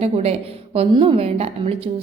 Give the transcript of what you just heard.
കൂടെ ഒന്നും വേണ്ട, നമ്മൾ ജ്യൂസ്.